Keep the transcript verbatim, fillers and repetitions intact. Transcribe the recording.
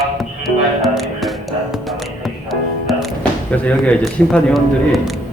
출발 다음에 올려입니다. 그래서 여기가 이제 심판위원들이.